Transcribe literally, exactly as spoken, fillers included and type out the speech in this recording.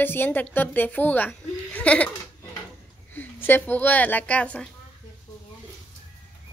El siguiente actor de fuga. Se fugó de la casa. Se fugó.